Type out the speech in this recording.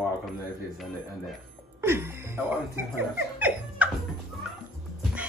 Walk on their face and there. I want to.